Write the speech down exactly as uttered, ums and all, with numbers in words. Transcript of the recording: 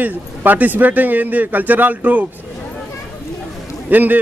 Participating in the cultural troupes in the.